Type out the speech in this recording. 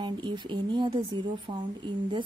And if any other zero found in the